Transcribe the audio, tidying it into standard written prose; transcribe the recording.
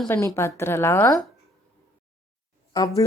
பண்ணி பார்த்துடலாம். அவ்வளோ.